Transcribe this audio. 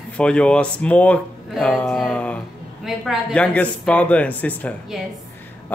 For your small My brother and sister. youngest Brother and sister. Yes.